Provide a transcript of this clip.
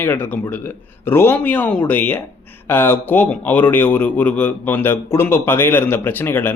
இருக்கும் பொழுது ரோமியோவுடைய கோபம், அவருடைய ஒரு ஒரு அந்த குடும்ப பகையில் இருந்த பிரச்சனைகள்.